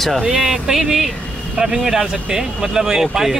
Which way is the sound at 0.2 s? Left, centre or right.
Centre.